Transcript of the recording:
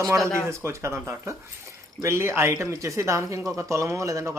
model తీసేసుకోవచ్చు కదా అంత అట్లా వెళ్ళి ఆ ఐటమ్ ఇచ్చేసి దానికి ఇంకొక తులమో లేదంటే ఒక